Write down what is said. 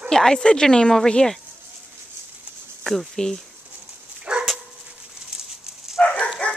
Yeah, I said your name over here. Goofy.